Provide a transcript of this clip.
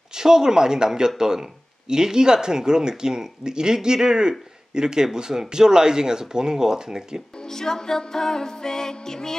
추억을 많이 남겼던 일기 같은 그런 느낌, 일기를 이렇게 무슨 visualizing해서 보는 것 같은 느낌? You I feel perfect. Give me.